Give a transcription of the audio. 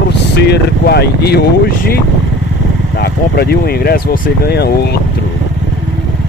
Circo aí. E hoje, na compra de um ingresso, você ganha outro.